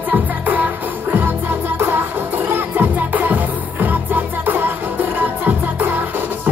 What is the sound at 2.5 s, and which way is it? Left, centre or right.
Music, right.